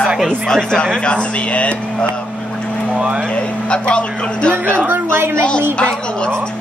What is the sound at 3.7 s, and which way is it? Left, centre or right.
Speech, left.